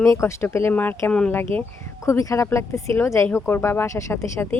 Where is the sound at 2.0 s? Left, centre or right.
Left.